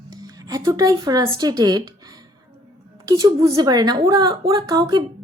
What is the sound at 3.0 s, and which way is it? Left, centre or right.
A woman's voice, centre.